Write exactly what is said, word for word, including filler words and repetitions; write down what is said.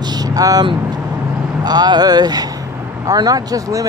Um, uh, are not just limited.